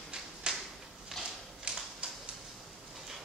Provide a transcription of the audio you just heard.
(no speech)